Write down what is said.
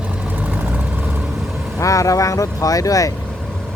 ระวังรถถอยด้วย